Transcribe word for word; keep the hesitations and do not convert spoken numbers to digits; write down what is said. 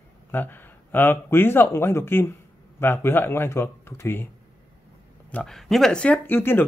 Đó. À, Quý Dậu ngũ hành thuộc kim và Quý Hợi ngũ hành thuộc thuộc thủy. Đó. Như vậy xét ưu tiên đầu.